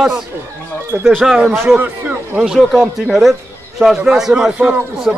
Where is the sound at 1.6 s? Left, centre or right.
Right.